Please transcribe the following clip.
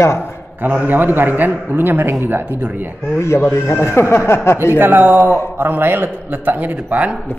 Kalau orang Jawa dibaringkan, ulunya mereng juga, tidur ya. Oh iya, baru ingat. Jadi kalau orang Melayu letaknya di depan.